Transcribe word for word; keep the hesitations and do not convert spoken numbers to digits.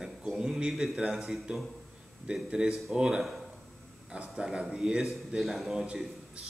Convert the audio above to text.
Con un libre tránsito de tres horas hasta las diez de la noche.